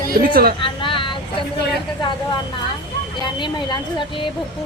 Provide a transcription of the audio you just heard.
तुम्ही चला. अण्णा चंद्रकांत जाधव अण्णा यांनी महिलांच्यासाठी भरपूर.